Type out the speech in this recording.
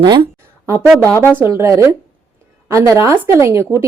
அப்போ பாபா சொல்றாரு, அந்த ராஸ்கலை இங்க கூட்டி